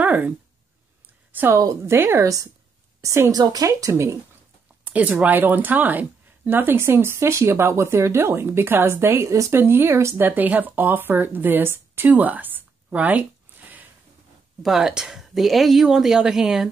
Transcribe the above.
So theirs seems okay to me. It's right on time. Nothing seems fishy about what they're doing because it's been years that they have offered this to us, right? But the AU, on the other hand,